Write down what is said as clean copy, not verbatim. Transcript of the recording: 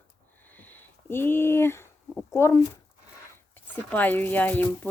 І у корм підсипаю я їм.